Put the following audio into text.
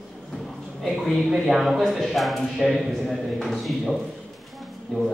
E qui vediamo, questo è Charles Michel, il Presidente del Consiglio.